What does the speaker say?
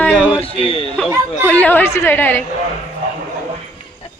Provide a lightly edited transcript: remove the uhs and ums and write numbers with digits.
पुढल्या वर्षीच आहे डायरेक्ट.